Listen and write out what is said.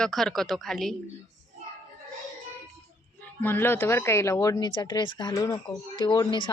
खरकतो खाली. म्हणलं होतं बरं का हिला ओढणीचा ड्रेस घालू नको, ती ओढणी.